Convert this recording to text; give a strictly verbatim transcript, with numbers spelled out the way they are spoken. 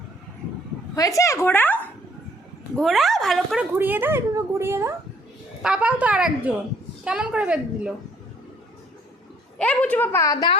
হয়েছে? ঘোরাও ঘোরাও, ভালো করে ঘুরিয়ে দাও, এভাবে ঘুরিয়ে দাও। পাপাও তো আর একজন কেমন করে বেঁধে দিল। এ বুচু পাপা, দাও।